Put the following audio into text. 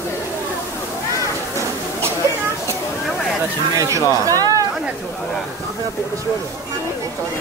到前面去了。